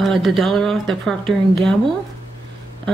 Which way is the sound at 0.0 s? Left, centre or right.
Centre.